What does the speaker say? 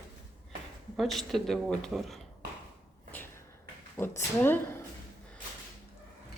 Бачите, де отвор? Оце.